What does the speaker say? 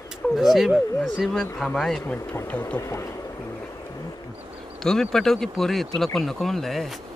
नशीब नशीब. थांबा एक मिनिट, फोन ठेवतो फोन. तू बी पटव की पोरी, तुला कोण नको म्हणलंय?